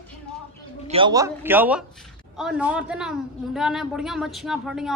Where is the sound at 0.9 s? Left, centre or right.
Centre.